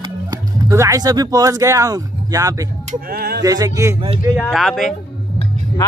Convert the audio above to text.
तो गाइस अभी पहुंच गया हूँ यहाँ पे, जैसे कि यहाँ पे।